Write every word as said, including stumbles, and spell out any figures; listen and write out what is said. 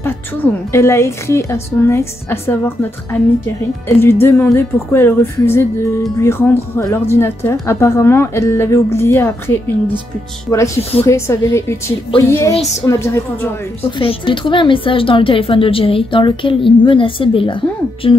Pas tout. Elle a écrit à son ex, à savoir notre ami Jerry. Elle lui demandait pourquoi elle refusait de lui rendre l'ordinateur. Apparemment, elle l'avait oublié après une dispute. Voilà qui pourrait s'avérer utile. Oh yes, on a bien répondu en plus. Au fait, j'ai trouvé un message dans le téléphone de Jerry dans lequel il menaçait Bella. Mmh. Je ne